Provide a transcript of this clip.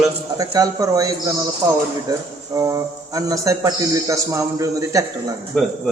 आता काल परवा एक जणाला पॉवर वीडर अण्णासाहेब पाटील विकास महामंडळमध्ये ट्रॅक्टर लागला. बर.